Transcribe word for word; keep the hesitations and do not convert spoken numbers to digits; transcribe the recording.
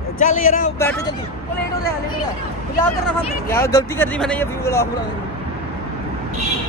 चल यार बैठो जल्दी, ओ लेट हो रहा है, लेट हो रहा है, मजाक करना बंद। यार गलती कर दी मैंने ये व्यू व्लॉग बनाने।